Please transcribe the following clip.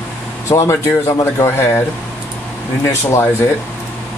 So what I'm going to do is I'm going to go ahead and initialize it.